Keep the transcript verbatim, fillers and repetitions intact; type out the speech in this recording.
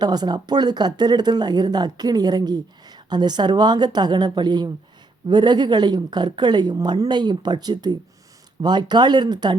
வசனம். அப்பொழுது கர்த்தரிடத்தில் இருந்த அக்கினி இறங்கி அந்த சர்வாங்க தகன பலியையும் விறகுகளையும் கற்களையும் மண்ணையும் பட்சித்து வாய்க்காலிருந்து தண்ணீர்.